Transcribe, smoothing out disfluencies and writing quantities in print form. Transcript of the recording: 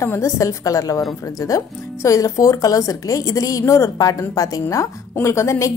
வந்து செல்ஃப் கலரில் வரும் ஃப்ரெண்ட்ஸ் இது. ஸோ இதில் 4 கலர்ஸ் இருக்கு இல்லையா? இதுலேயே இன்னொரு ஒரு பேட்டர்ன் பார்த்தீங்கன்னா உங்களுக்கு வந்து நெக்.